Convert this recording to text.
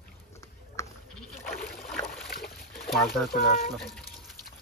মাছ ধরে চলে আসলো।